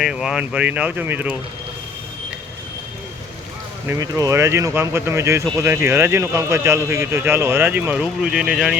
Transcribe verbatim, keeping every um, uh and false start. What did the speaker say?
વાહન ભરીને આવજો મિત્રો. ને મિત્રો, હરાજીનું કામકાજ તમે જોઈ શકો છો, અહીંથી હરાજીનું કામકાજ ચાલુ થઈ ગયું. તો ચાલો, હરાજીમાં રૂબરૂ જઈને જાણીએ.